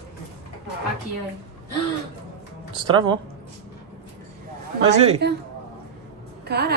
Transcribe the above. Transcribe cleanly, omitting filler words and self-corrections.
Aqui, olha. Destravou. Mas e aí? Caraca.